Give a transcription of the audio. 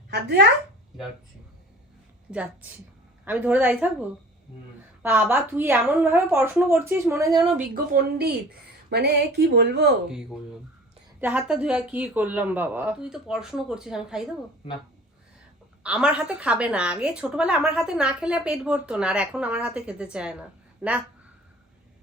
হাত ধুয়ে আয়। যাচ্ছি। যাচ্ছি, আমি ধরে দাঁড়িয়ে থাকবো। হুম। বাবা, তুই এমন ভাবে পড়াশুনো করছিস মনে হয় যেন বিজ্ঞ পণ্ডিত, মানে কি বলবো। কি করলাম? যে হাতটা ধুয়ে কি করলাম বাবা, তুই তো পড়াশুনো করছিস, আমি খাই দেবো? না। আমার হাতে খাবে না। আগে ছোটবেলায় আমার হাতে না খেলে পেট ভরতো না, আর এখন আমার হাতে খেতে চায় না। না।